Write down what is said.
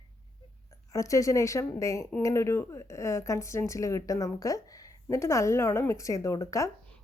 അടച്ച് വെച്ചതിന് ശേഷം ഇങ്ങനൊരു കൺസിസ്റ്റൻസിയിൽ കിട്ടും നമുക്ക്. എന്നിട്ട് നല്ലോണം മിക്സ് ചെയ്ത് കൊടുക്കുക.